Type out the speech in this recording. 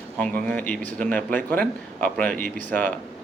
হংকংয়ে ই ভিসার জন্য অ্যাপ্লাই করেন, আপনার ই ভিসা।